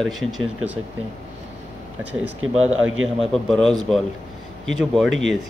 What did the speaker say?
Direction change कर सकते हैं। अच्छा, इसके बाद आगे हमारे पास बरॉज बॉल। ये जो बॉडी है।